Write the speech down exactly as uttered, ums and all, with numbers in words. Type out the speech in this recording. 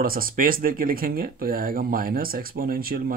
थोड़ा सा स्पेस दे के लिखेंगे तो ये आएगा माइनस एक्सपोनेंशियल।